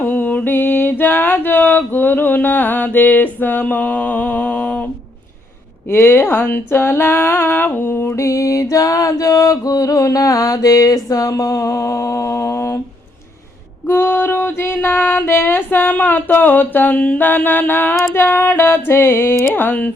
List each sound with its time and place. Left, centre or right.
0.0 s mantra: left
5.9 s a sound: left
8.1 s music: left
9.9 s mantra: left
13.8 s a sound: left
19.5 s music: left